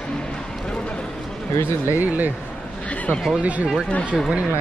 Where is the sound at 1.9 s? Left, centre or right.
Right.